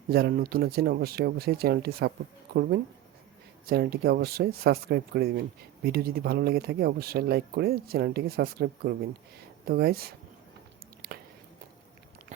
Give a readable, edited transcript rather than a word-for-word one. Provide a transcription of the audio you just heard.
যারা নতুন আছেন অবশ্যই অবশ্যই চ্যানেলটি সাপোর্ট করবেন, চ্যানেলটিকে অবশ্যই সাবস্ক্রাইব করে দেবেন। ভিডিও যদি ভালো লেগে থাকে অবশ্যই লাইক করে চ্যানেলটিকে সাবস্ক্রাইব করবেন। তো গাইস,